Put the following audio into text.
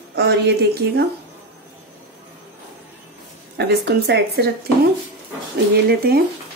और ये देखिएगा, अब इसको हम साइड से रखते हैं, ये लेते हैं।